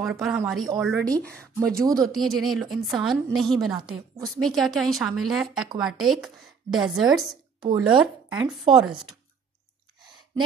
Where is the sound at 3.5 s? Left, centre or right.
Centre.